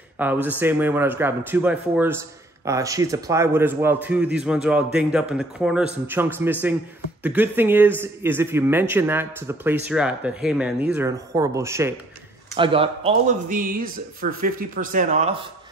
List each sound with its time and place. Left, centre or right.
0.2 s a man's voice: centre; by 15.3 s right